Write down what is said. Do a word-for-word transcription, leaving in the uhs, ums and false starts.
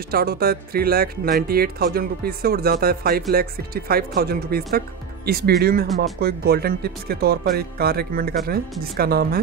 Start होता है three lakh ninety eight thousand rupees से और जाता है five lakh sixty five thousand rupees तक। इस वीडियो में हम आपको एक गोल्डन टिप्स के तौर पर एक कार रिकमेंड कर रहे हैं जिसका नाम है।